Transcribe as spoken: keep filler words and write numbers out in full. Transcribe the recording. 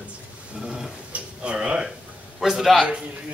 All right. Where's the dot?